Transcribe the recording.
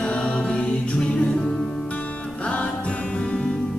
I'll be dreaming about Dublin.